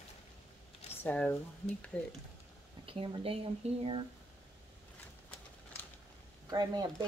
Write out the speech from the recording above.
So let me put my camera down here. Grab me a big